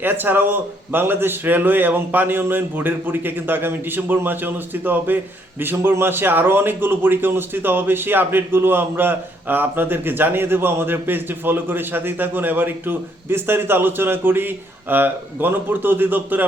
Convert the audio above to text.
এছাড়াও বাংলাদেশ রেলওয়ে এবং পানি উন্নয়ন বোর্ডের পরীক্ষা কিন্তু আগামী ডিসেম্বর মাসে অনুষ্ঠিত হবে। ডিসেম্বর মাসে আরও অনেকগুলো পরীক্ষা অনুষ্ঠিত হবে, সেই আপডেটগুলো আমরা আপনাদেরকে জানিয়ে দেবো। আমাদের পেজটি ফলো করে সাথেই থাকুন। এবার একটু বিস্তারিত আলোচনা করি। গণপূর্ত অধিদপ্তরে।